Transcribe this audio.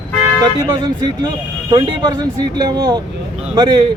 30% సీట్లు, 20% సీట్లు ఏమో మరి.